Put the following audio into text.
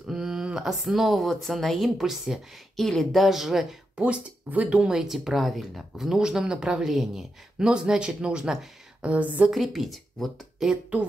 основываться на импульсе или даже пусть вы думаете правильно, в нужном направлении, но значит нужно закрепить вот эту.